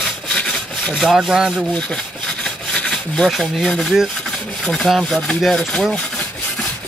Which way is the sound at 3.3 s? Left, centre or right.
Centre.